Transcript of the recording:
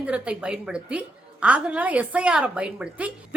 இயந்திரத்தை பயன்படுத்தி, அதனால SIR பயன்படுத்தி.